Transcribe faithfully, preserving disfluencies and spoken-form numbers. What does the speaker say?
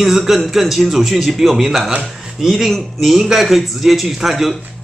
是更更清楚，讯息比我明朗啊！你一定，你应该可以直接去探究。